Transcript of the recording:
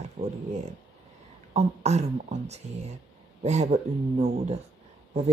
Daarvoor, Heer. Omarm ons, Heer. We hebben u nodig. We